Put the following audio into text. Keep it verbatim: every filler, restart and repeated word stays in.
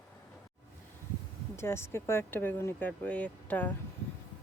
যে আজকে কয়েকটা বেগুনি কাটবো, এই একটা।